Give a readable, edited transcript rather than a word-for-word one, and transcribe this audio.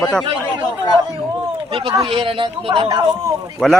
Batak. May pag-uwi na. Wala.